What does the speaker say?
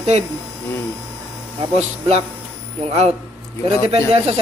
Negative. Tapos black yung out. Pero Yung out niya. depende yan sa